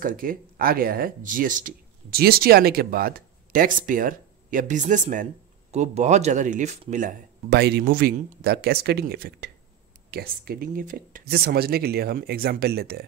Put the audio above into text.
करके आ गया है जीएसटी। जीएसटी आने के बाद टैक्स पेयर या बिजनेसमैन को बहुत ज़्यादा रिलीफ मिला है by removing the cascading effect. Cascading effect इसे समझने के लिए हम एग्जाम्पल लेते हैं।